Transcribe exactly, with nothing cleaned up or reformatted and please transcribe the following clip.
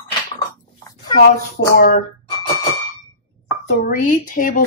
Calls for three tablespoons.